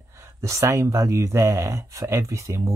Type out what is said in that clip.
The same value there for everything will